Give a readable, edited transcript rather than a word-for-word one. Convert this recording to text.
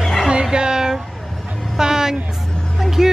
There you go. Thanks. Thank you.